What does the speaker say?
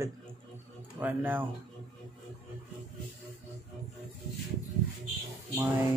Right now. My